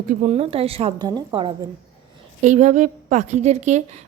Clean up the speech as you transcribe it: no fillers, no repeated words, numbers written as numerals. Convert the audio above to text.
ঝুঁকিপূর্ণ, তাই সাবধানে করাবেন। এইভাবে পাখিদেরকে।